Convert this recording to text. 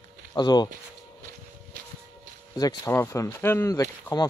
Also 6,5 hin, 6,5.